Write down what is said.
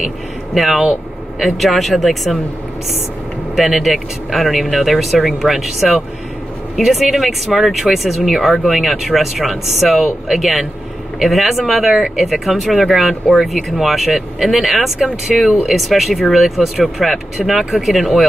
Now, Josh had like some Benedict, I don't even know, they were serving brunch. So you just need to make smarter choices when you are going out to restaurants. So again, if it has a mother, if it comes from the ground, or if you can wash it. And then ask them too, especially if you're really close to a prep, to not cook it in oil.